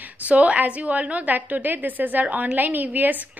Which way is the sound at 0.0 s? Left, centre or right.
Right.